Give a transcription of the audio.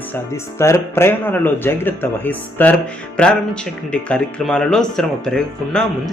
సాధిస్తారు. ప్రయాణాలలో జాగ్రత్త వహిస్తారు. ప్రారంభించినటువంటి కార్యక్రమాలలో శ్రమ పెరగకుండా ముందు.